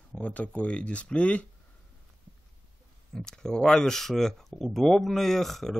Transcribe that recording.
Вот такой дисплей. Клавиши удобные.